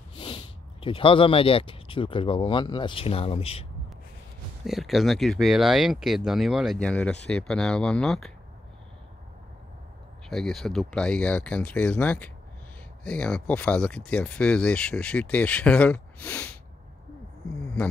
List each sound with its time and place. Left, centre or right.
0.2 s speech: centre
4.6 s speech: centre
10.3 s speech: centre